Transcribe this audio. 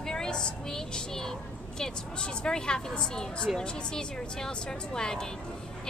Very sweet. She's very happy to see you. So when she sees you, her tail starts wagging.